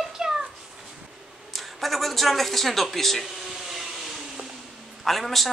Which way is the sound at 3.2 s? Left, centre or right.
Centre.